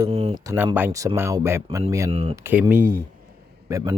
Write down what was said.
ងថ្នាំបាញ់ស្មៅបែបមិនមានគីមី បែបមិន